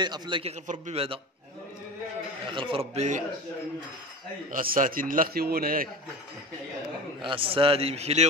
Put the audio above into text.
Afllak ixlf Ṛebbi beɛda. Ixlf Ṛebbi. Ɣassad nlla ɣ tiwuna, yak? Ɣassad imkli.